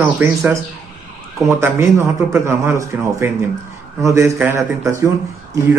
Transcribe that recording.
Ofensas, como también nosotros perdonamos a los que nos ofenden. No nos dejes caer en la tentación y líbranos.